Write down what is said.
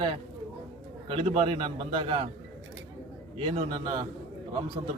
ಕಳೆದ ಬಾರಿ ನಾನು ಬಂದಾಗ ಏನು ನನ್ನ ರಾಮಸಂದ್ರ.